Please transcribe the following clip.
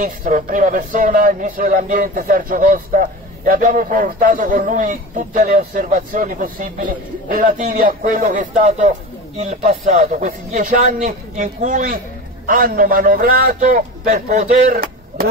Ministro in prima persona, il ministro dell'Ambiente Sergio Costa, e abbiamo portato con lui tutte le osservazioni possibili relative a quello che è stato il passato, questi 10 anni in cui hanno manovrato per poter.